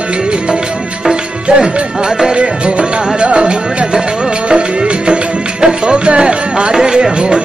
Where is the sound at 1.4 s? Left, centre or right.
Right.